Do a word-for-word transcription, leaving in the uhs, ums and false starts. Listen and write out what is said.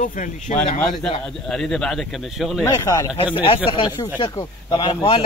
اللي شنو ما أنا ما أريد أريد بعد أكمل شغلي. ما يخالف، هسه هسه خلينا نشوف شكو. طبعا اخوان.